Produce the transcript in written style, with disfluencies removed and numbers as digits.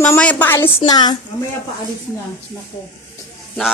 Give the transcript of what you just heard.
Mamaya paalis na. Mamaya paalis na. Nako.